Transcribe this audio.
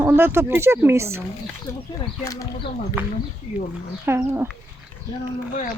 Onları toplayacak mıyız? Yok, Hanım. İşte bu sene kendim budamadım. Hiç iyi olmuyor. Ha. Ben onu bayağı.